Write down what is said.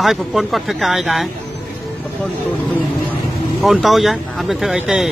ហើយប្រពន្ធគាត់ធ្វើការអីដែរ? ប្រពន្ធកូនទូ កូនតូចហ៎អត់មានធ្វើអីទេ។